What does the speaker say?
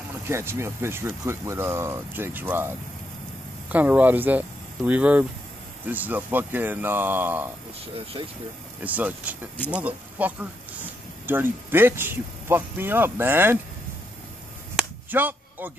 I'm gonna catch me a fish real quick with Jake's rod. What kind of rod is that? The Reverb? This is a fucking It's Shakespeare. It's a motherfucker. Dirty bitch. You fucked me up, man. Jump or get.